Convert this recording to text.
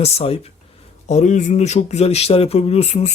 Sahip. Arayüzünde çok güzel işler yapabiliyorsunuz.